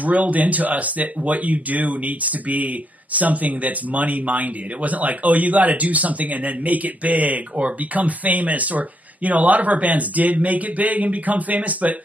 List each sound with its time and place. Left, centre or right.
0.0 s speech: right